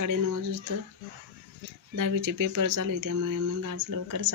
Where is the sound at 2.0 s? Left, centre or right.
Right.